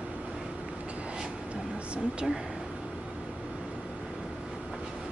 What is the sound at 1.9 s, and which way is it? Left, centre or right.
Speech, centre.